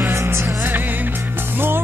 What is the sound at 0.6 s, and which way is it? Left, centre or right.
Music, right.